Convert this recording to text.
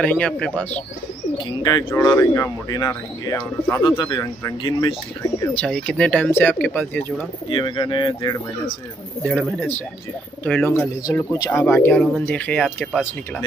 रहेंगे अपने पास? किंग का एक जोड़ा रहेगा, मोडीना रहेंगे और ज़्यादातर रंगीन में दिखाएंगे। अच्छा, ये कितने टाइम से आपके पास ये जोड़ा? ये मैं कहने 1.5 महीने से। 1.5 महीने से। तो ये लोगों का रिजल्ट कुछ आप आगे लोगों देखे आपके पास निकला?